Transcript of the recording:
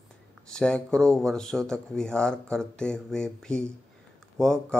सैकड़ों वर्षों तक विहार करते हुए भी वह।